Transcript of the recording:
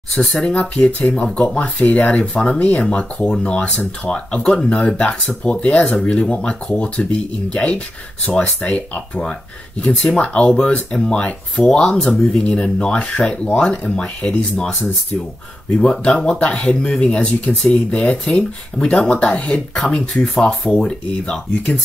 So setting up here, team, I've got my feet out in front of me and my core nice and tight. I've got no back support there as I really want my core to be engaged, so I stay upright. You can see my elbows and my forearms are moving in a nice straight line and my head is nice and still. We don't want that head moving, as you can see there, team, and we don't want that head coming too far forward either. You can